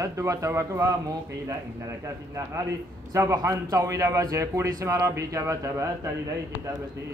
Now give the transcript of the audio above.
وتوكل قيل إن لك في النهار سبحا طويلا واذكر اسم ربك وتبتل إليه تبتيلا.